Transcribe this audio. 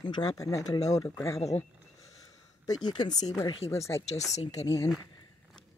And drop another load of gravel. But you can see where he was like just sinking in.